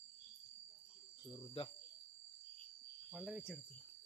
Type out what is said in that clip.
ചെറുതാ, വളരെ ചെറുത്.